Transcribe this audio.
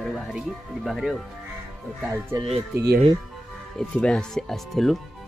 ବାହାରିକି ଯିବା ଭାରି। ଆଉ ତ ତାଳଚେରରେ ଏତିକି ହିଁ, ଏଥିପାଇଁ ଆସିଥିଲୁ।